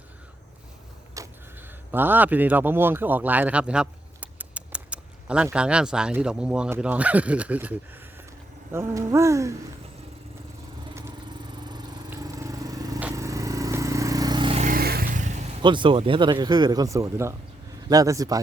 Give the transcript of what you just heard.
ป้า ปีนี้ดอกมะม่วงคือออกหลายนะครับ นี่ครับ อลังการงานสร้างที่ดอกมะม่วงครับพี่น้อง คนโสดเนี่ยตอนนั้นก็คือเลยคนโสดนี่เนาะ แล้วแต่สิไป